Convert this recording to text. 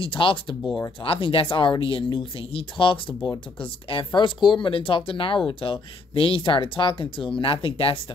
He talks to Boruto. I think that's already a new thing. He talks to Boruto because at first Kurama didn't talk to Naruto. Then he started talking to him, and I think that's the